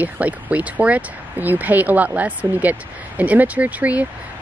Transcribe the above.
Like, wait for it. You pay a lot less when you get an immature tree.